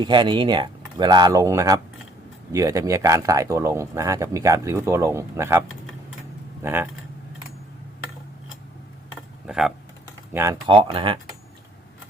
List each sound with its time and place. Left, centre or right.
0.0 s speech: centre
9.5 s speech: centre
10.3 s speech: centre